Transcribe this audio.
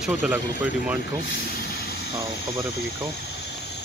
14 لاکھ روپۍ ډیمانډ کوو او خبره پکې کوو.